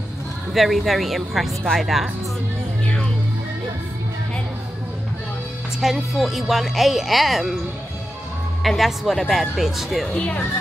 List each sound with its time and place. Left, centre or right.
0.5 s speech: centre
5.8 s speech: centre
8.6 s speech: centre
10.1 s speech: left